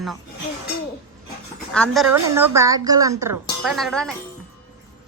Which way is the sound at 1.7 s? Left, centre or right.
Centre.